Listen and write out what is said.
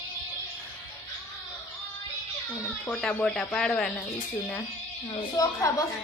એને ફોટા બોટા પાડવાના વિશુના. ચોખા બસ.